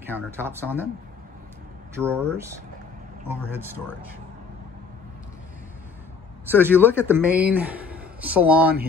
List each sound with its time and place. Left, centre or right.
0.0 s a man's voice: centre
2.0 s a man's voice: centre
6.5 s a man's voice: centre